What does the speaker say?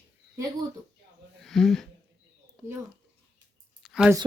ભેગું હતું. લ્યો. આજ.